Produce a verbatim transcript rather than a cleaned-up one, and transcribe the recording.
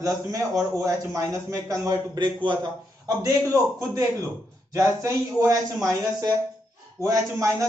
Plus में और O H minus में कन्वर्ट ब्रेक हुआ था। अब देख लो, खुद देख लो, जैसे ही O H minus है, O H minus.